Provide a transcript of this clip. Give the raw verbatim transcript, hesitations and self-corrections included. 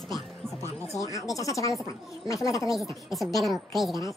Super, super. Deci, a, deci așa ceva nu se poate. Mai frumos de atât nu există. Deci sub bannerul Crazy Garage.